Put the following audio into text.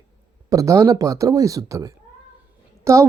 ಪ್ರಧಾನ ಪಾತ್ರ ವಹಿಸುತ್ತವೆ. ತಾವು.